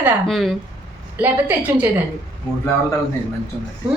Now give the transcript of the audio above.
కదా, లేకపోతే తెచ్చి ఉంచేదాన్ని. మూడు ఫ్లేవర్లు తగులుతున్నాయి, మంచిగా ఉంది.